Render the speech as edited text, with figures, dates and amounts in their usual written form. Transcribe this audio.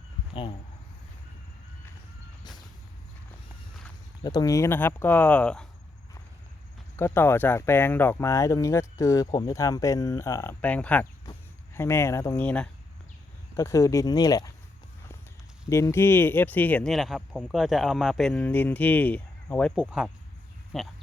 แล้วตรงนี้นะครับก็ต่อจากแปลงดอกไม้ตรงนี้ก็คือผมจะทำเป็นแปลงผัก ให้แม่นะตรงนี้นะ ก็คือดินนี่แหละ ดินที่ FC เห็นนี่แหละครับ ผมก็จะเอามาเป็นดินที่เอาไว้ปลูกผัก เนี่ย